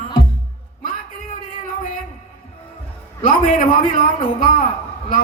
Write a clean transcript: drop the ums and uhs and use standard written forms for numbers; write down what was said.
มากันดีดีร้องเพลง ร้องเพลงเดี๋ยวพอพี่ร้องหนูก็เรา